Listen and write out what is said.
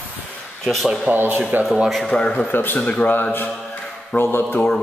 Just like Paul's, you've got the washer dryer hookups in the garage, roll-up door.